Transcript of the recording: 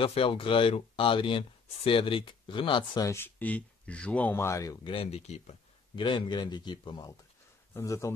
Rafael Guerreiro, Adrian, Cédric, Renato Sanches e João Mário. Grande equipa. Grande, grande equipa, malta. Vamos então.